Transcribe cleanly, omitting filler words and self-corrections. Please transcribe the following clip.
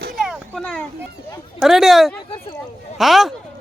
Ready? হ্যাঁ।